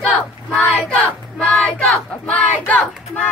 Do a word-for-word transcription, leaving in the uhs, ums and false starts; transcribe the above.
Michael, Michael, Michael, Michael.